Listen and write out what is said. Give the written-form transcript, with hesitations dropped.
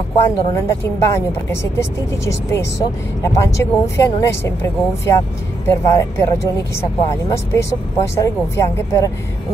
Quando non andate in bagno perché siete stitici, spesso la pancia è gonfia, non è sempre gonfia per ragioni chissà quali, ma spesso può essere gonfia anche per